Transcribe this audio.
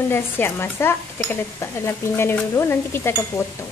Dah siap masak, kita akan letak dalam pinggan ni dulu, nanti kita akan potong.